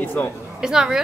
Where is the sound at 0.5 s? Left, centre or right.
Centre.